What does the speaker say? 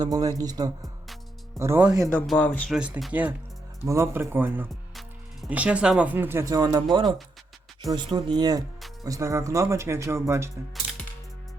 Було якісь то роги додати, щось таке. Було б прикольно. І ще сама функція цього набору, що ось тут є ось така кнопочка, якщо ви бачите.